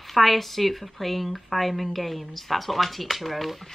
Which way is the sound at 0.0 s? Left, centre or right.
Centre.